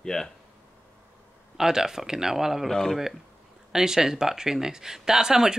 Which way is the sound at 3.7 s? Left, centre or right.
Centre.